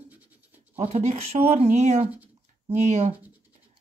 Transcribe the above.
Hatodik sor, nyíl, nyíl.